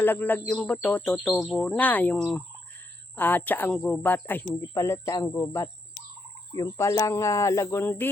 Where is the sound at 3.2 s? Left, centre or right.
Left.